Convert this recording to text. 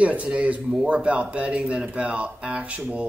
Today is more about betting than about actual